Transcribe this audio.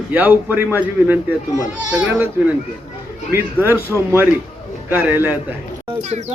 या उपरी माझी विनंती आहे, तुम्हाला सगळ्यांनाच विनंती आहे, मी दर सोमवारी कार्यालयात आहे.